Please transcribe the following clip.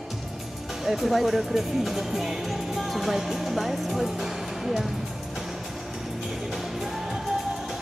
Für Choreografie nochmal. Soweit ich weiß, heute ja.